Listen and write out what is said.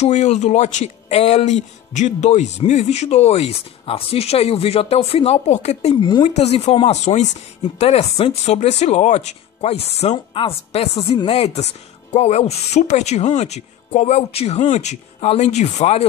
Wheels do lote L de 2022. Assiste aí o vídeo até o final porque tem muitas informações interessantes sobre esse lote. Quais são as peças inéditas? Qual é o Super T-Hunt? Qual é o T-Hunt? Além de várias